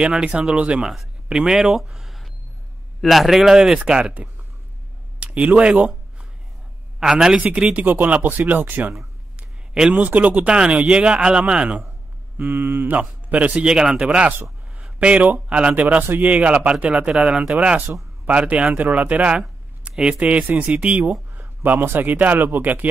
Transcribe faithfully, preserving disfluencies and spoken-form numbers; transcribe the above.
Analizando los demás. Primero, la regla de descarte. Y luego, análisis crítico con las posibles opciones. El músculo cutáneo llega a la mano. Mm, no, pero sí llega al antebrazo. Pero al antebrazo llega a la parte lateral del antebrazo, parte anterolateral. Este es sensitivo. Vamos a quitarlo porque aquí